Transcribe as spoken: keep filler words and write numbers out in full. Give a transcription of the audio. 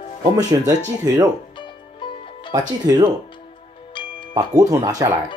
我们选择鸡腿肉，把鸡腿肉把骨头拿下来。